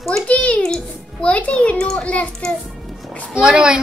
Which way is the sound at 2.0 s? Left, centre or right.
Centre.